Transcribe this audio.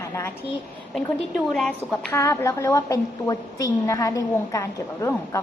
นะที่เป็นคนที่ดูแลสุขภาพแล้วเขาเรียกว่าเป็นตัวจริงนะคะ ในวงการเกี่ยวกับเรื่องของกา